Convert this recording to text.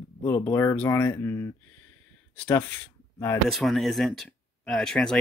Little blurbs on it and stuff. This one isn't translated.